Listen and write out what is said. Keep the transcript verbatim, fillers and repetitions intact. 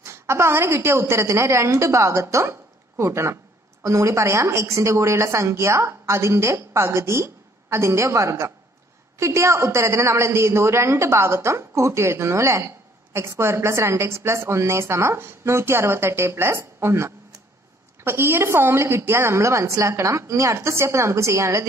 അപ്പൊ അങ്ങനെ കിട്ടിയ ഉത്തരത്തിന് രണ്ട് ഭാഗത്തും കൂട്ടണം. ഒന്നുകൂടി പറയാം, എക്സിന്റെ കൂടെയുള്ള സംഖ്യ, അതിന്റെ പകുതി, അതിന്റെ വർഗം. കിട്ടിയ ഉത്തരത്തിന് നമ്മൾ എന്ത് ചെയ്യുന്നു? രണ്ട് ഭാഗത്തും കൂട്ടി എഴുതുന്നു അല്ലെ? X square plus രണ്ട് എക്സ് പ്ലസ് ഒന്ന് സമം നൂറ്റി അറുപത്തെട്ട് പ്ലസ് ഒന്ന്. അപ്പൊ ഈ ഒരു ഫോമിൽ കിട്ടിയാൽ നമ്മൾ മനസ്സിലാക്കണം. ഇനി അടുത്ത സ്റ്റെപ്പ് നമുക്ക് ചെയ്യാനുള്ളത്.